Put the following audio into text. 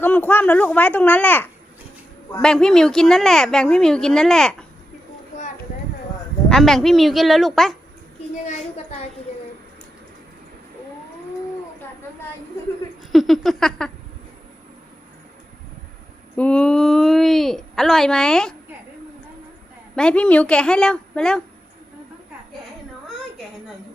ก็มันคว่ำแล้วลูกไว้ตรงนั้นแหละ แบ่งพี่หมิวกินนั่นแหละ แบ่งพี่หมิวกินนั่นแหละ พี่ปูกวาดไปได้ค่ะ อ่ะแบ่งพี่หมิวกินแล้วลูกไป กินยังไงลูกกระตายกินยังไง โอ้กัดน้ำลายยืด อุ้ยอร่อยไหม แกะด้วยมือได้นะแต่ มาให้พี่หมิวแกะให้เร็วมาเร็ว แกะให้หน่อยแกะให้หน่อย